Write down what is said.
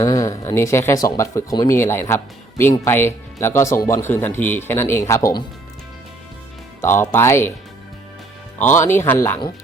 อันนี้ใช้แค่ 2 บัตรฝึกคงไม่มีอะไรนะครับ วิ่งไปแล้วก็ส่งบอลคืนทันทีแค่นั้นเองครับผม ต่อไป อ๋อ อันนี้หันหลัง